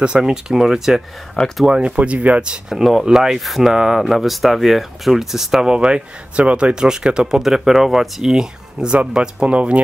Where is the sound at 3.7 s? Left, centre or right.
Centre.